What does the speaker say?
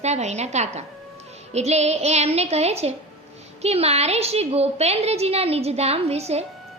ભાઈના કાકા. એટલે એ એમને કહે છે કે મારે શ્રી ગોપેન્દ્રજીના નિજધામ વિશે.